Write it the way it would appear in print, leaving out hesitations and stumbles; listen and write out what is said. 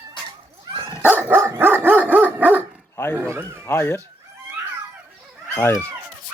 Hayır oğlum. Hayır. Hayır.